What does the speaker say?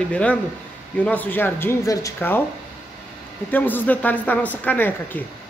Liberando e o nosso jardim vertical. E temos os detalhes da nossa caneca aqui.